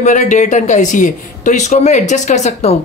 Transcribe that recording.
मेरा 1.5 टन का एसी है, तो इसको मैं एडजस्ट कर सकता हूँ।